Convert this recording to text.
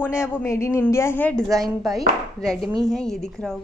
Phone है वो made in India है, डिज़ाइन बाई रेडमी है, ये दिख रहा होगा।